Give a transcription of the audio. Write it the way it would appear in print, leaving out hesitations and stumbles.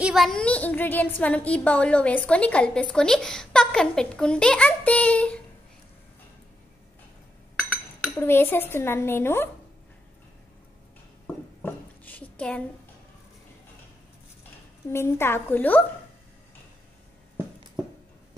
ఇవన్నీ ఇంగ్రీడియంట్స్ మనం ఈ బౌల్లో వేసుకొని కలిపేసుకొని పక్కన పెట్టుకుంటే అంతే. ఇప్పుడు వేసేస్తున్నాను నేను చికెన్, మెంతాకులు.